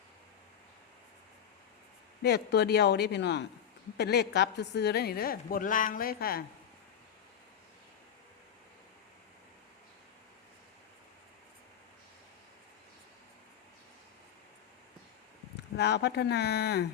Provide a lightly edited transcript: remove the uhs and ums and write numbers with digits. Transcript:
เลขตัวเดียวเด้พี่น้อง เป็นเลขกลับซื่อๆได้นี่เด้อบนล่างเลยค่ะ ลาวพัฒนา